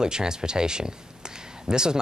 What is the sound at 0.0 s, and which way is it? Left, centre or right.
Speech, right.